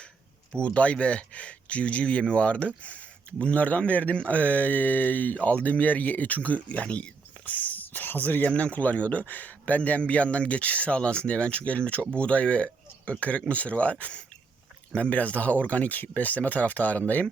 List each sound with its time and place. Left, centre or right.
0.6 s speech: left